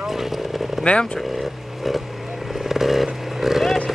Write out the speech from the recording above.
Немчик.